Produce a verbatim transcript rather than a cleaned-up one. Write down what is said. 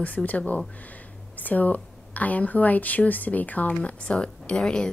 Suitable. So I am who I choose to become. So there it is.